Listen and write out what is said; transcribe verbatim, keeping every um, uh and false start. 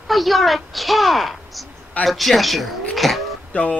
Why, you're a cat. A Cheshire cat.